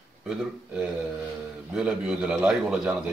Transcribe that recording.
Ödül böyle bir ödüle layık olacağına da.